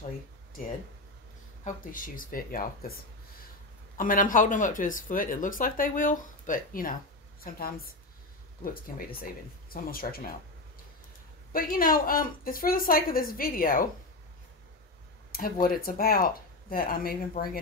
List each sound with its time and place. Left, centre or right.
1.6 s speech: left
11.5 s speech: left
15.3 s speech: left